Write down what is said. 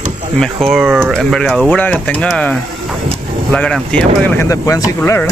Mejor envergadura, que tenga la garantía para que la gente pueda circular, ¿verdad?